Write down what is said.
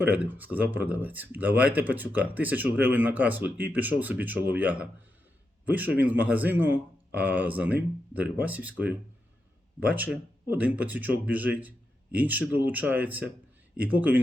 Попередив, сказав продавець. Давайте пацюка, 1000 гривень на касу, і пішов собі чолов'яга. Вийшов він з магазину, а за ним Дерибасівською. Бачить, один пацючок біжить, інший долучається. І поки він